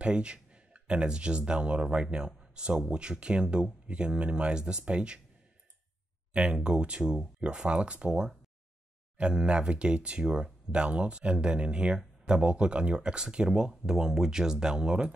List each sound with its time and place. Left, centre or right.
0.0 s speech: right
6.3 s speech: right